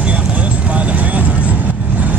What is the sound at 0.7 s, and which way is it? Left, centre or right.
Vehicle, right.